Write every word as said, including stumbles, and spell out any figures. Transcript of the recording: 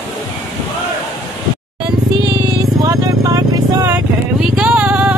And Seas Water Park Resort. Here we go!